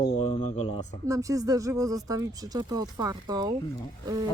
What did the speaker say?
Połowonego lasa. Nam się zdarzyło zostawić przyczepę otwartą. No.